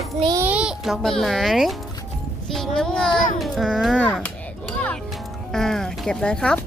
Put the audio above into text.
นี้ ล็อกแบบไหน สีน้ำเงิน อ่า เก็บเลยครับ